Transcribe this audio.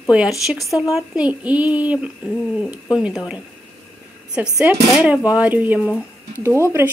Перчик салатний і помідори. Це все переварюємо добре.